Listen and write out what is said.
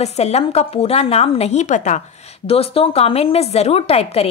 वसल्लम का पूरा नाम नहीं पता? दोस्तों, कमेंट में ज़रूर टाइप करें।